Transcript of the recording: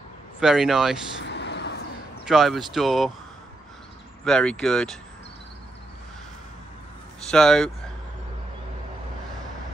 Very nice. Driver's door, very good. So